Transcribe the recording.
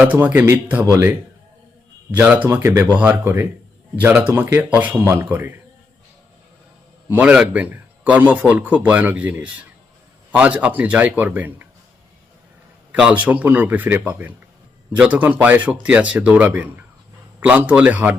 তোমাকে মিথ্যা বলে, যারা তোমাকে ব্যবহার করে, যারা তোমাকে অসম্মান করে। মনে রাখবেন, কর্মফল খুব ভয়ানক জিনিস। আজ আপনি যাই করবেন, কাল সম্পূর্ণরূপে ফিরে পাবেন। যতক্ষণ পায়ে শক্তি আছে দৌড়াবেন, ক্লান্ত হলে হাঁটবেন।